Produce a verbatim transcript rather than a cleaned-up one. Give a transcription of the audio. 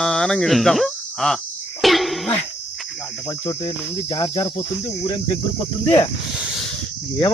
ఇద్దాం. అడ్డపంచోటి లుంగి జారి జారిపోతుంది, ఊరేం దగ్గరకు వస్తుంది. ఏం.